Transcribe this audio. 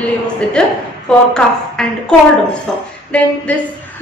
Use it for cough and cold also. Then this